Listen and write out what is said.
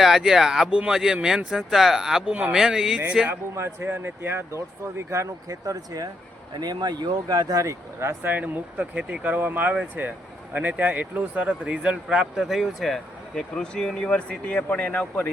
આજે આબુમાં જે મેન સંસ્થા, આબુમાં મેન ઈ જ છે. આબુમાં છે અને ત્યાં 150 વીઘાનું ખેતર છે અને એમાં યોગ આધારિત રાસાયણ મુક્ત ખેતી કરવામાં આવે છે અને ત્યાં એટલું સરસ રિઝલ્ટ પ્રાપ્ત થયું છે કે કૃષિ યુનિવર્સિટીએ પણ એના ઉપર.